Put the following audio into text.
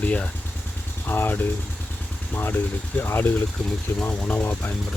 ஆடு மாடுகளுக்கு, ஆடுகளுக்கு முக்கியமாக உணவாக பயன்படுது.